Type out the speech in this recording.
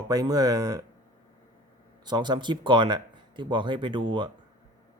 ไปเมื่อ 2-3 คลิปก่อนอะที่บอกให้ไปดูอะ